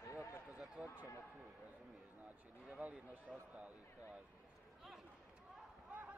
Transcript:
I opet zatvorit ćemo krug, razumiješ, znači, nije validno što ostali kažu.